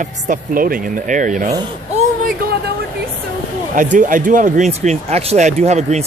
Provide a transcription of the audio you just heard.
Stuff floating in the air, you know? Oh my god, that would be so cool. I do have a green screen. Actually, I do have a green